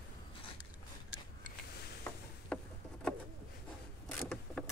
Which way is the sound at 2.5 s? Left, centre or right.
Centre.